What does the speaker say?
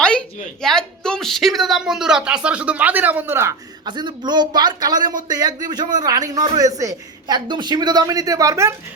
ভাই একদম সীমিত দাম বন্ধুরা, তাছাড়া শুধু মাদিনা বন্ধুরা। আজকে কিন্তু ব্লু বার কালারের মধ্যে এক এক্সিবিশন রানিং নর রয়েছে, একদম সীমিত দামে নিতে পারবেন।